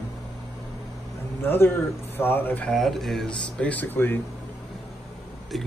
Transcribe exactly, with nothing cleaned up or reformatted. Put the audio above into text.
Another thought I've had is basically